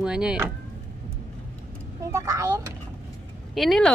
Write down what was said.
Bunganya ya. Minta ke air. Ini loh.